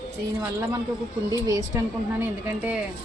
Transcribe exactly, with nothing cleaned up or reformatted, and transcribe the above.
దీనివల్ల మనకి ఒక కుండీ వేస్ట్ అనుకుంటున్నాను, ఎందుకంటే.